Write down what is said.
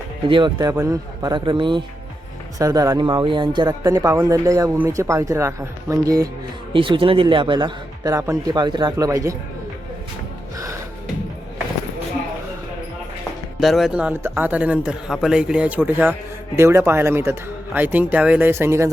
इथे बघताय आपण, पराक्रमी सरदार आणि मावळे यांच्या रक्ताने पावन झालेल्या या भूमीचे पावित्र्य राखा, म्हणजे ही सूचना दिली आहे आपल्याला, तर आपण ते पावित्र्य राखलं पाहिजे. दरवाजातून आत आल्यानंतर आपल्याला इकडे या छोट्याशा देवड्या पाहायला मिळतात. I think त्यावेळेला हे सैनिकांसाठी.